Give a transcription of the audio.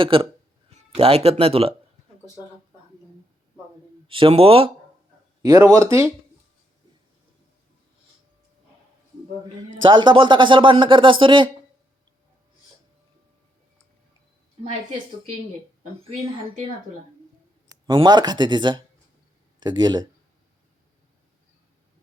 कर, ते ऐकत नाही तुला. कसला हप्पा हाणला बाबड्याने. शंभो, येर वरती. बाबड्याने. चालता बोलता कशाला भांडणं करत असतो रे? माहिती आहेस तू किंग आहे, पण क्वीन हानते ना तुला. मग मार खाते तिचा. ते गेलं.